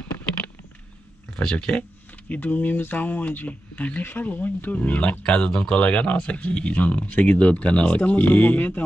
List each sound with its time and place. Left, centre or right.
1.3 s speech: left
4.0 s speech: left